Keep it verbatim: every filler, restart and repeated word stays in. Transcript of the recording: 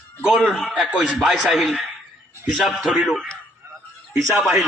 গ'ল একৈশ বাইশ আহিল, হিচাপ ধৰিলো, হিচাপ আহিল।